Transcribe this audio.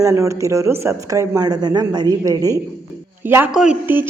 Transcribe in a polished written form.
ನೋಡ್ತಿರೋರು subscribe ಮಾಡೋದನ್ನು ಮರಿಬೇಡಿ. ಯಾಕೋ ಇತ್ತೀಚೆಗೆ.